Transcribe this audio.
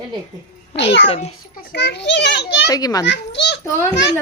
ಇದ್ರಲ್ಲಿ ತೆಗಿ ಮಾಡು.